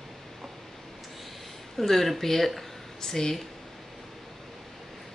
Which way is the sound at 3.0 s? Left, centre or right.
Centre.